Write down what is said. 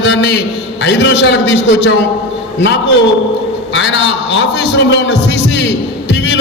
దాన్ని 5 నిమిషాలకు తీసుకొచ్చాం. నాకు ఆయన ఆఫీస్ రూమ్లో ఉన్న CCTVలో.